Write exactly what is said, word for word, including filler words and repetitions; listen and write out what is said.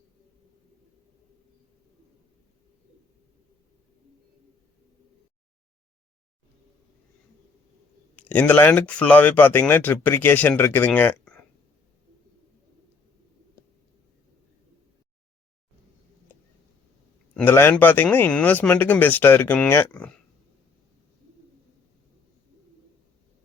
இந்த லேண்டுக்கு ஃபுல்லாகவே பார்த்தீங்கன்னா ட்ரிப் இரிகேஷன் இருக்குதுங்க. இந்த லேண்ட் பார்த்தீங்கன்னா இன்வெஸ்ட்மெண்ட்டுக்கும் பெஸ்ட்டாக இருக்குங்க.